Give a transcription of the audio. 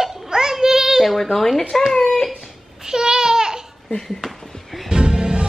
Money. Say we're going to church.